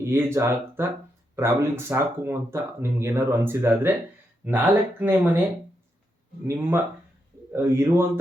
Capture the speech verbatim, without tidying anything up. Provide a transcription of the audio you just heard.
Age ಆಗ್ತಾ travelling ಸಾಕು ಅಂತ ನಿಮ್ಗೆ ಏನಾದ್ರು ಅನಿಸಿದಾದರೆ, ನಾಲ್ಕನೇ ಮನೆ ನಿಮ್ಮ ಇರುವಂಥ.